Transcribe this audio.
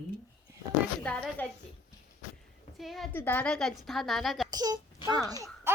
형아도 날아가지. 재하도 날아가지. 다 날아가. 어.